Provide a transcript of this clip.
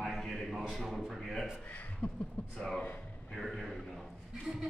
Might get emotional and forget. So here we go.